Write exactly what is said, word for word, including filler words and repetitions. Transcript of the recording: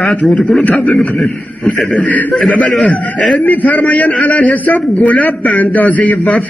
عطر ادکلن تقدیم می‌کنیم. بله، می‌فرمایند علی‌الحساب گلاب به اندازه وافی.